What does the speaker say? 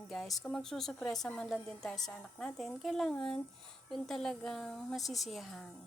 Guys, kung magsusurpresa man lang din tayo sa anak natin, kailangan yun talagang masisiyahan.